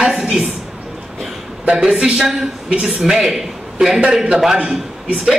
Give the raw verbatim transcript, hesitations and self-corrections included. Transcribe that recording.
As it is, the decision which is made to enter into the body is taken.